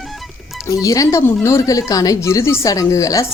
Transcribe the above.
இறந்த முன்னோர்களுக்கான இறுதி சடங்குகளை